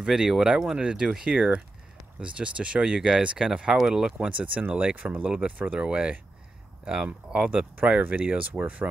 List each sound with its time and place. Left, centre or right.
0.0 s speech: centre
1.3 s speech: right
4.3 s speech: right